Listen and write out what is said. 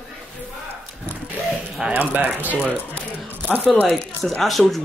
Alright, I'm back. So I feel like since I showed you